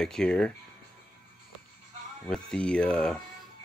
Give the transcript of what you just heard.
Here with the